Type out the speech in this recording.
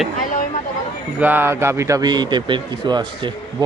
গাবি টাবি এই টাইপের কিছু আসছে।